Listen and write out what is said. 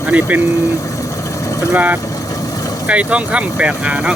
อันนี้เป็นว่า ไก่ทองคำ85เนาะ